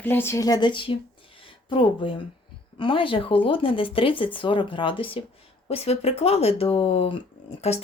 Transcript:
Терплячі глядачі. Пробуємо. Майже холодне, десь 30-40 градусів. Ось ви приклали до каструлі.